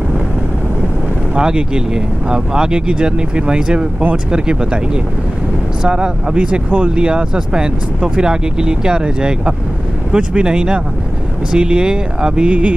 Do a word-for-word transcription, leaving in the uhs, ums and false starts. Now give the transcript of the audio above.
आगे के लिए। अब आगे की जर्नी फिर वहीं से पहुंच करके बताएंगे। सारा अभी से खोल दिया सस्पेंस तो फिर आगे के लिए क्या रह जाएगा, कुछ भी नहीं ना। इसीलिए अभी।